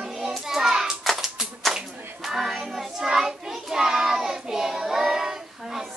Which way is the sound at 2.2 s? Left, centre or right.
Centre.